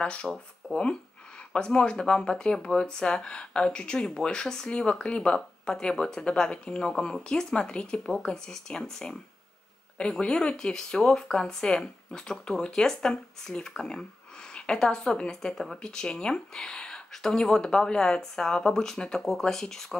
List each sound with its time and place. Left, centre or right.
0.0 s speech: centre
0.6 s a sound: centre
1.5 s speech: centre